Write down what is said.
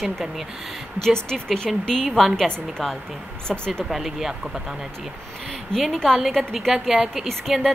करनी है। Justification D1 कैसे निकालते हैं, सबसे तो पहले ये आपको पता होना चाहिए। ये निकालने का तरीका क्या है कि इसके अंदर।